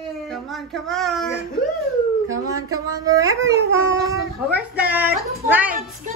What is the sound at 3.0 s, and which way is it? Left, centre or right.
A child's voice, centre.